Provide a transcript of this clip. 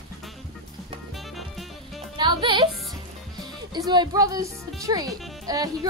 Now this is my brother's tree. He grew